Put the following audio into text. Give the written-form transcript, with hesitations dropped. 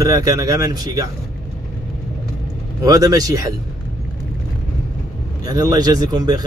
براك أنا كاع ما نمشي كاع، وهذا ماشي حل. يعني الله يجازيكم بخير.